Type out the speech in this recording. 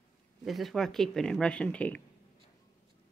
This is where I keep it, in Russian tea.